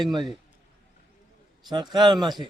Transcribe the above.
मध्ये સરકારમાંથી.